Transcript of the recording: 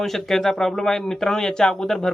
शेतकऱ्यांचा प्रॉब्लेम आहे. मित्रांनो, याच्या अगोदर.